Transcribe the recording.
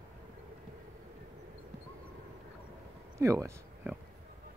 Jó ez. Jó.